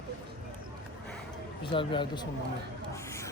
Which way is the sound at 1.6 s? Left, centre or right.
Centre.